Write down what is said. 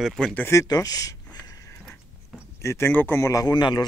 De puentecitos y tengo como laguna los